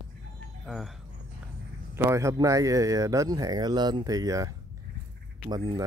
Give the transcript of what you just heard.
Rồi hôm nay đến hẹn lên thì mình.